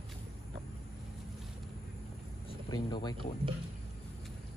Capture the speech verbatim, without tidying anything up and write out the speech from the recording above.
Spring do bai kun.